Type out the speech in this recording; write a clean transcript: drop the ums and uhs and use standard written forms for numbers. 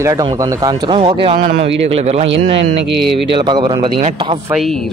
உங்களுக்கு வந்து காமிச்சிடும். ஓகே, வாங்க நம்ம வீடியோக்குள்ளே போயிடலாம். என்ன இன்னைக்கு வீடியோவில் பார்க்க போகிறோம்னு பார்த்தீங்கன்னா டாப் 5.